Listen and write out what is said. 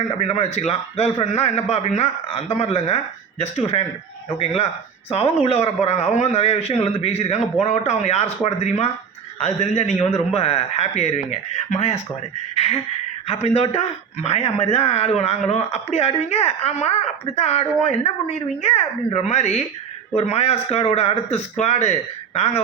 அப்படின்ற மாதிரி வச்சுக்கலாம். கேர்ள் ஃப்ரெண்ட்னா என்னப்பா அப்படின்னா அந்த மாதிரி இல்லைங்க, ஜஸ்ட் ஃப்ரெண்ட், ஓகேங்களா? ஸோ அவங்க உள்ளே வர போகிறாங்க. அவங்க வந்து நிறைய விஷயங்கள் வந்து பேசியிருக்காங்க. போன வட்டம் அவங்க யார் ஸ்குவாடு தெரியுமா? அது தெரிஞ்சால் நீங்கள் வந்து ரொம்ப ஹாப்பி ஆயிடுவீங்க. மாயா ஸ்குவாடு. அப்போ இந்த வட்டம் மாயா மாதிரி தான் ஆடுவோம் நாங்களும். அப்படி ஆடுவீங்க? ஆமாம், அப்படி தான் ஆடுவோம், என்ன பண்ணிடுவீங்க அப்படின்ற மாதிரி ஒரு மாயா ஸ்குவாடோட அடுத்த ஸ்குவாடு நாங்கள்.